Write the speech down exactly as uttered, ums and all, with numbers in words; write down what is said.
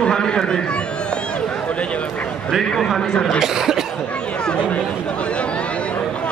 खाली कर दें, रिंग को खाली कर दें।